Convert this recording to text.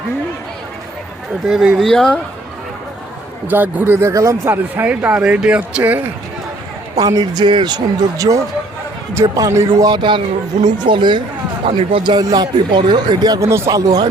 এটার এরিয়া যা ঘুরে দেখালাম চারি সাইড। আর এটি হচ্ছে পানির যে সৌন্দর্য, যে পানির ওয়াটার ব্লু বলে, পানির পর যায় লাফিয়ে পড়ে, এটি এখনো চালু হয়।